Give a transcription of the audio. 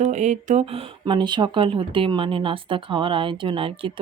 তো এই তো মানে সকাল হতে মানে নাস্তা খাওয়ার আয়োজন আর কি। তো।